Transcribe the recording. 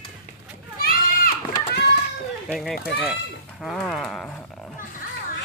Ngay.